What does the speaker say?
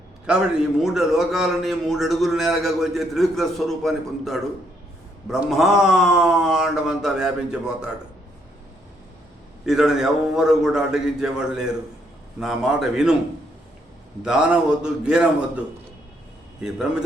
కాబట్టి ఈ మూడు లోకాలని 3 అడుగులు నేలగా కొలిచే త్రివిక్రమ స్వరూపాన్ని పొందుతాడు. బ్రహ్మాండమంతా వ్యాపించిపోతాడు. ఇతడిని ఎవ్వరు కూడా అడ్డగించేవాడు లేరు. నా మాట విను, దానం వద్దు, గీనం వద్దు. ఈ బ్రహ్మ.